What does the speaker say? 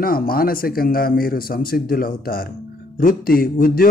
మానసికంగా మీరు సంసిద్ధులవుతారు. వృత్తి ఉద్యోగ.